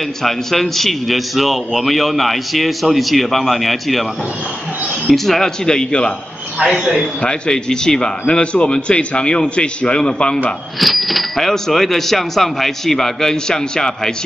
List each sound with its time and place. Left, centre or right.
0.2 s a man's voice: centre
5.0 s speech: centre
7.2 s a man's voice: centre
10.8 s speech: centre